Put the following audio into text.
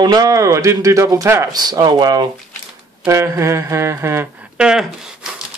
Oh no, I didn't do double taps. Oh well.